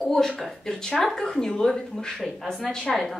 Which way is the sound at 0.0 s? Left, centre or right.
Centre.